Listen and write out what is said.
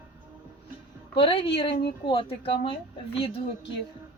Перевірені котиками відгуки.